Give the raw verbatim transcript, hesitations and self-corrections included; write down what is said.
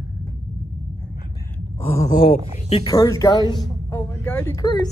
My bad. Oh, he cursed, guys. Oh my god, he cursed.